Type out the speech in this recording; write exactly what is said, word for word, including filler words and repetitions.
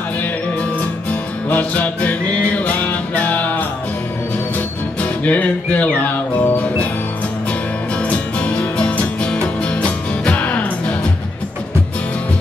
Lasciatemi andare, niente lavorare.